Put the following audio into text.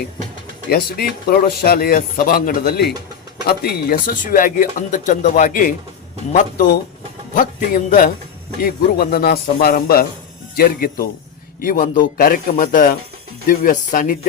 SD ಪ್ರೌಢಶಾಲೆಯ ಸಭಾಂಗಣದಲ್ಲಿ ಅತಿ ಯಶಸ್ವಿಯಾಗಿ, ಅಂದಚಂದವಾಗಿ ಮತ್ತು ಭಕ್ತಿಯಿಂದ ಈ ಗುರುವಂದನಾ ಸಮಾರಂಭ ಜರುಗಿತು. ಈ ಒಂದು ಕಾರ್ಯಕ್ರಮದ ದಿವ್ಯ ಸಾನ್ನಿಧ್ಯ.